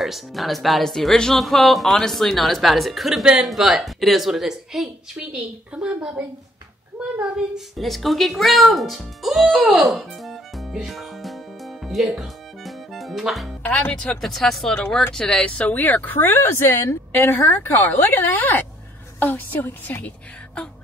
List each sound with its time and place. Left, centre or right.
0.0 s speech: centre
5.3 s a woman's voice: centre
7.7 s speech: centre
13.7 s a woman's voice: left
14.0 s speech: centre
15.7 s a woman's voice: left